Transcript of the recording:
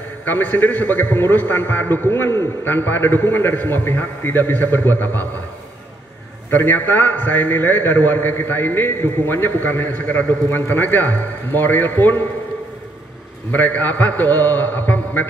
Kami sendiri sebagai pengurus tanpa ada dukungan dari semua pihak tidak bisa berbuat apa-apa. Ternyata saya nilai dari warga kita ini dukungannya bukan hanya segera dukungan tenaga, moral pun mereka.